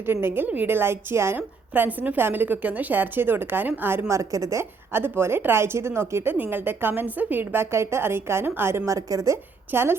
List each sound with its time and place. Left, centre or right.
0.0 s a woman's voice: right
0.4 s a woman's voice: right
0.7 s a woman's voice: right
1.4 s a woman's voice: right
4.1 s a woman's voice: right
4.9 s a woman's voice: right
6.3 s a woman's voice: right
8.8 s a woman's voice: right
9.7 s a woman's voice: right